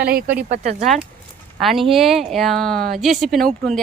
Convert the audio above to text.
हे कढीपत्त्याचं झाड आणि हे JCBनं उपटून द्या.